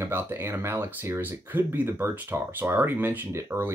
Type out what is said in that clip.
About the animalics here is it could be the birch tar. So I already mentioned it earlier.